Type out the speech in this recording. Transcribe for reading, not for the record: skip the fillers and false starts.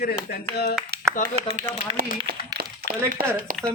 करेल. त्यांचं स्वागत आमच्या भावी कलेक्टर.